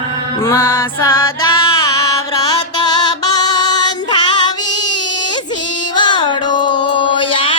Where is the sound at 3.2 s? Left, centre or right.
Centre.